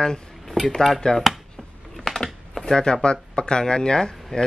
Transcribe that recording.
Kita dapat pegangannya ya.